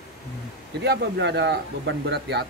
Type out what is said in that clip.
Jadi apabila ada beban berat di atas.